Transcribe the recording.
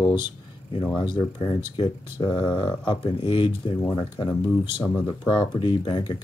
You know, as their parents get up in age, they want to kind of move some of the property, bank.